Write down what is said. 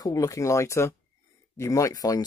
Cool looking lighter. You might find